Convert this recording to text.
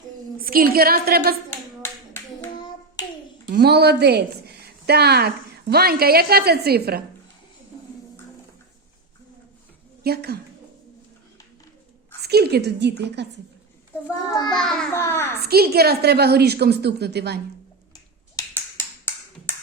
Скільки раз треба? Молодець. Так, Ванька, яка це цифра? Яка? Скільки тут, діти, яка цифра? Два. Скільки раз треба горішком стукнути, Ваня?